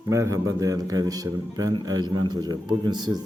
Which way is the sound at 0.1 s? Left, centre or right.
Centre.